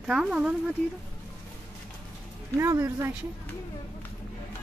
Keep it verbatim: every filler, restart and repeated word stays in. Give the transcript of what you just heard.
Tamam, alalım hadi yürü. Ne alıyoruz Ayşe?